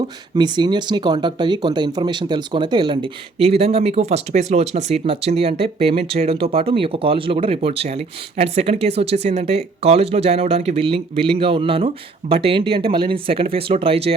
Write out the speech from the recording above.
మీ సీనియర్స్ని contact అయ్యి కొంత information తెలుసుకొని అయితే వెళ్ళండి. ఈ విధంగా మీకు ఫస్ట్ ఫేజ్లో వచ్చిన సీట్ నచ్చింది అంటే పేమెంట్ చేయడంతో పాటు మీ యొక్క కాలేజ్లో కూడా రిపోర్ట్ చేయాలి. And second case వచ్చేసి ఏంటంటే, కాలేజ్లో జాయిన్ అవ్వడానికి విల్లింగ్గా ఉన్నాను, బట్ ఏంటి అంటే మళ్ళీ నేను సెకండ్ ఫేజ్లో ట్రై చేయాలి.